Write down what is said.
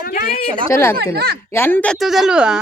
ಚಲೋ ಆಗ್ತಿಲ್ಲ ಎಂತ ತುದಲ್ವ.